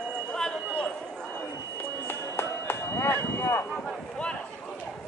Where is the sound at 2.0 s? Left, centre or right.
Left.